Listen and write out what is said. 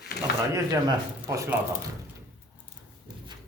Dobra, jedziemy po śladach.